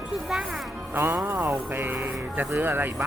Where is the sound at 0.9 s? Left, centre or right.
Right.